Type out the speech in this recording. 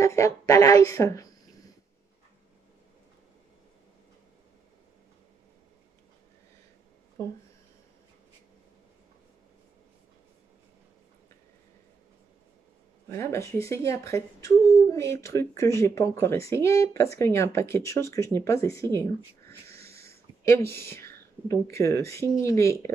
À faire ta life. Bon. Voilà, bah, je vais essayer après tous mes trucs que j'ai pas encore essayé parce qu'il y a un paquet de choses que je n'ai pas essayé. Hein. Et oui, donc fini les